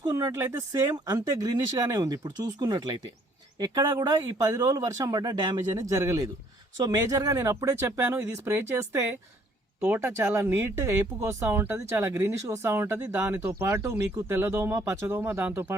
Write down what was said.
చూసుకున్నట్లయితే సేమ్ అంతే గ్రీనిష్ గానే ఉంది. ఇప్పుడు చూసుకున్నట్లయితే ఎక్కడా కూడా ఈ 10 రోజులు వర్షం పడ్డ డ్యామేజ్ అనేది జరగలేదు. సో మేజర్గా నేను అప్పుడే చెప్పాను, ఇది స్ప్రే చేస్తే తోట చాలా నీట్గా ఏపుకొస్తూ ఉంటుంది, చాలా గ్రీనిష్ వస్తూ ఉంటుంది. దానితో పాటు మీకు తెల్లదోమ, పచ్చదోమ, దాంతో పాటు.